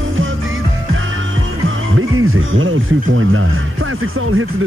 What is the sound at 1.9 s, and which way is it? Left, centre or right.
Music, right.